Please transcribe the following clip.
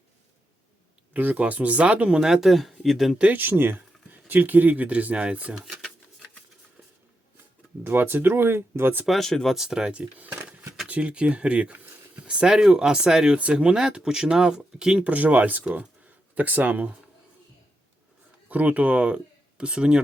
Дуже класно. Ззаду монети ідентичні, тільки рік відрізняється. 22, 21, 23. Тільки рік. Серію цих монет починав кінь Пржевальського. Так само. Круто сувенір.